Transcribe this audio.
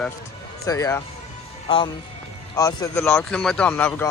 Left. So yeah. Also the log limit, I'm never going.